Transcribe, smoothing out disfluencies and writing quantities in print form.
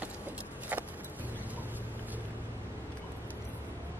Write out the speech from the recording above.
(no speech)